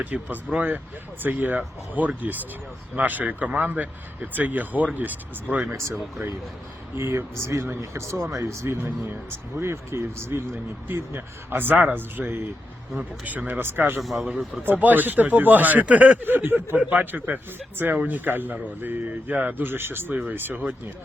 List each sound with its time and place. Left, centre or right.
0.0 s speech: right
6.9 s speech: right
7.8 s speech: right
14.0 s speech: centre
14.5 s speech: right